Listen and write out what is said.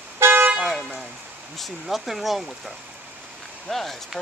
All right, man. You see nothing wrong with that. Nah, it's perfect.